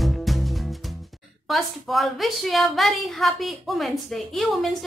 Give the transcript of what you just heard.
First of all, wish you a very happy Women's Day. ఈ women's